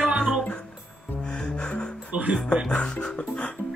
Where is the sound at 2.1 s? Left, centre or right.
Right.